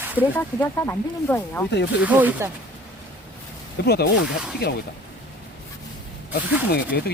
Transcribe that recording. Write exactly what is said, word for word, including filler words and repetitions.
그래서 죽여서 만드는 거예요. 일단 옆에, 옆으로. 어, 있다. 옆으로 갔다. 오, 튀게 나오겠다. 아, 저 구멍 여기.